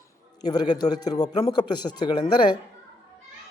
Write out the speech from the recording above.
ಇವರಿಗೆ ದೊರೆತಿರುವ ಪ್ರಮುಖ ಪ್ರಶಸ್ತಿಗಳೆಂದರೆ.